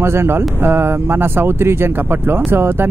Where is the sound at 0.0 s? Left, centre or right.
Right.